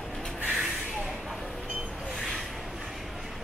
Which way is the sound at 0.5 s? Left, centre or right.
Centre.